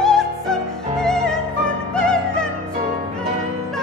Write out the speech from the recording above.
Hin von Wellen zu Wellen.